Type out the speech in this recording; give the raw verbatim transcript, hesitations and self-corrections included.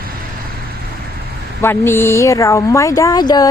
วันนี้เราไม่ได้เดิน